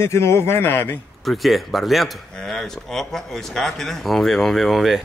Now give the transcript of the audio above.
Gente não ouve mais nada, hein? Por quê? Barulhento? É, opa, o escape, né? Vamos ver, vamos ver, vamos ver.